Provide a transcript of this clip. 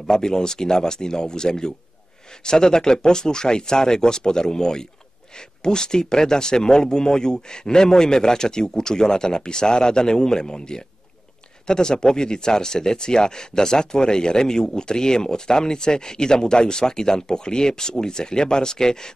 Babilonski navasti na ovu zemlju. Sada dakle poslušaj, care gospodaru moj. Pusti preda se molbu moju, nemoj me vraćati u kuću Jonatana pisara da ne umrem ondje. Tada zapovjedi car Sedecija da zatvore Jeremiju u trijem od tamnice i da mu daju svaki dan po hlijeb s ulice Hljebarske.